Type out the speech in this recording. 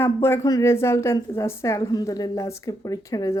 আব্বু এখন রেজাল্ট আনতে যাচ্ছে, আলহামদুলিল্লাহ আজকে পরীক্ষার রেজাল্ট।